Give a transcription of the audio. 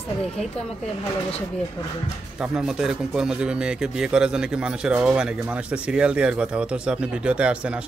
দেখেই তো আমাকে ভালোবেসে বিয়ে করবে। তো আপনার মতো এরকম কর্মজীবী মেয়েকে বিয়ে করার জন্য কি মানুষের অভাব হয় নাকি? মানুষ তো সিরিয়াল দেওয়ার কথা, অথচ আপনি ভিডিওতে আসছেন।